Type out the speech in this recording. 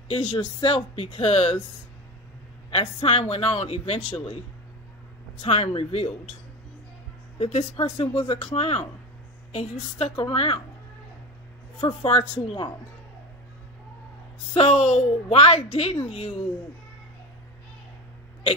Is yourself, because as time went on, eventually, time revealed that this person was a clown and you stuck around for far too long. So why didn't you